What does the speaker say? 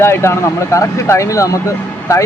ഇതായിട്ടാണ് നമ്മൾ കറക്റ്റ് ടൈമിൽ നമുക്ക്.